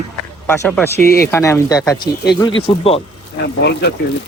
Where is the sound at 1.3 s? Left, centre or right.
Centre.